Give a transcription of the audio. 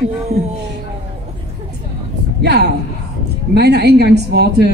Ja, meine Eingangsworte.